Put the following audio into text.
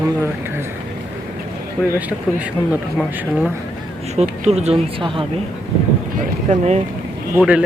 সুন্দর একটা পরিবেশটা খুবই সুন্দর মাশাআল্লাহ। 70 জন সাহাবী। আর এখানে বোর্ডে।